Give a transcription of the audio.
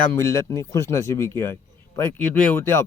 આ મિલ્લતની ખુશનસીબી કહેવાય. પછી કીધું એવું તે.